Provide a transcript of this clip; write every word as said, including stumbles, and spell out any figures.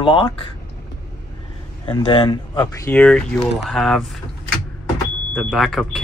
Lock. And then up here you will have the backup